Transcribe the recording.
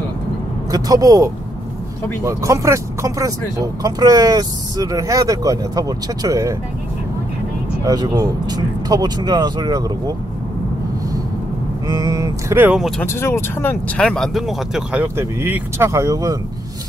그 터보 터빈 뭐 compress를 해야 될 거 아니야, 터보 최초에. 그래가지고 터보 충전하는 소리라 그러고. 그래요. 뭐 전체적으로 차는 잘 만든 것 같아요, 가격 대비. 이 차 가격은.